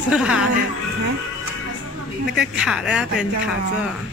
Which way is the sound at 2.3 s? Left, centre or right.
Centre.